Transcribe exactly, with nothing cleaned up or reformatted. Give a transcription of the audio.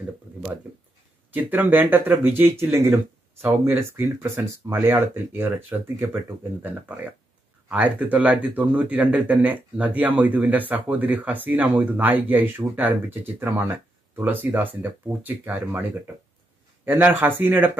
പ്രതിപാദ്യം. ചിത്രം വേണ്ടത്ര വിജയിച്ചില്ലെങ്കിലും സൗമ്യയുടെ screen presence മലയാളത്തിൽ ഏറെ ശ്രദ്ധിക്കപ്പെട്ടു എന്ന് തന്നെ പറയാം. ആയിരത്തി തൊള്ളായിരത്തി തൊണ്ണൂറ്റി രണ്ടിൽ തന്നെ നദിയ മൊയ്തുവിന്റെ സഹോദരി ഹസീന മൊയ്തു നായികയായി ഷൂട്ട് ആരംഭിച്ച ചിത്രമാണ് തുളസീദാസിന്റെ പൂച്ചയ്ക്കാരും മണികെട്ടും. എന്നാൽ ഹസീനയുടെ